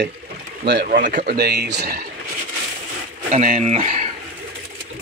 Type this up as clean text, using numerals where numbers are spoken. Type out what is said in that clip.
Let it run a couple of days, and then.